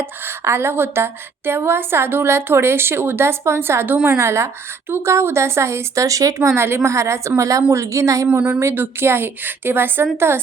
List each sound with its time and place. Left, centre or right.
0.0 s a woman's voice: right
6.5 s a woman's voice: right
8.3 s a woman's voice: right